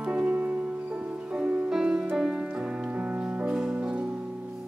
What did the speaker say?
(no speech)